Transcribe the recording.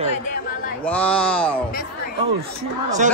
Wow. Oh shit. So.